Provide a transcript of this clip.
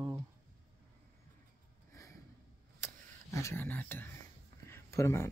I try not to put them out.